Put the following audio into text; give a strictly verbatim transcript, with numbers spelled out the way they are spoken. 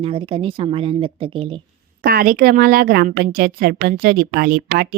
नागरिकांनी समाधान व्यक्त केले. कार्यक्रमाला ग्रामपंचायत सरपंच दीपाली पाटील.